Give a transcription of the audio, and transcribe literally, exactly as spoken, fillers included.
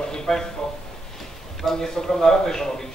Szanowni Państwo, dla mnie jest ogromna radość, że mogę